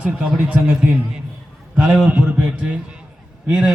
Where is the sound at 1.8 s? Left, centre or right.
Centre.